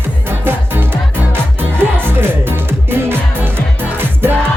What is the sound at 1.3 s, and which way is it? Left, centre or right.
Music, right.